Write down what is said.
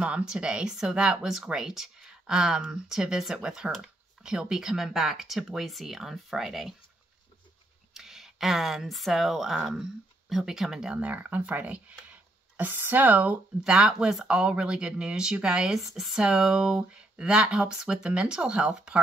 Mom today. So that was great to visit with her. He'll be coming back to Boise on Friday. And so he'll be coming down there on Friday. So that was all really good news, you guys. So that helps with the mental health part.